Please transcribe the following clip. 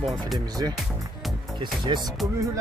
Bonfilemizi keseceğiz. Bu mühürler.